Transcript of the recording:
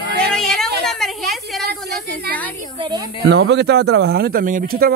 Pero ya era una emergencia, era algo necesario. No, porque estaba trabajando y también el bicho trabajaba.